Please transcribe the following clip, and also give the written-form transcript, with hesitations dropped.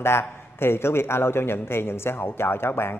Honda thì cứ việc alo cho Nhuận thì Nhuận sẽ hỗ trợ cho các bạn.